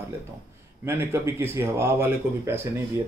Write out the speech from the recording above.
लेता हूँ। मैंने कभी किसी हवा वाले को भी पैसे नहीं दिए।